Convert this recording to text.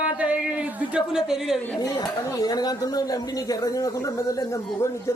అంటే దుజ్జకునే తెలియలేదు. నీ అతను ఏనగంటున్నావు లంబడి, నీకు ఎర్ర చేయకుండా మెదడు.